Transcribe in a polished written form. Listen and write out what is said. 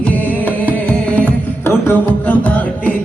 തോട്ടുമുക്കം നാട്ടിൽ.